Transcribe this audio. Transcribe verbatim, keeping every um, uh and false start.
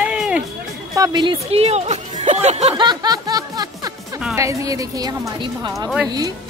भाभी लिसकी हो। गाइस ये देखिए हमारी भाभी।